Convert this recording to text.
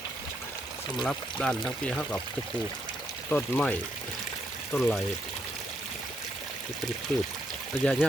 สำหรับด้านทางพี้เฮาก็จะปลูกต้นไม้ ต้นไหล ที่เป็นพืชระยะย